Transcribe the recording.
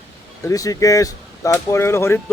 ঋষিকেশ, তারপরে হলো হরিদ্বার।